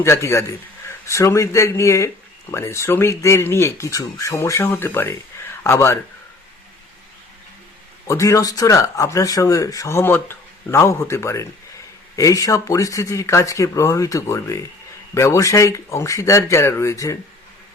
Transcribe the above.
জাতিকাদের শ্রমিকদের নিয়ে কিছু সমস্যা হতে পারে। আবার অধীনস্থরা আপনার সঙ্গে সহমত নাও হতে পারেন। এইসব পরিস্থিতির কাজকে প্রভাবিত করবে। ব্যবসায়িক অংশীদার যারা রয়েছেন।